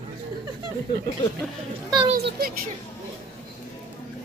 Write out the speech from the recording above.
That was a picture.